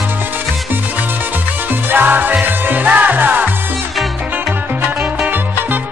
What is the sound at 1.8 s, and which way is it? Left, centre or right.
Music, right.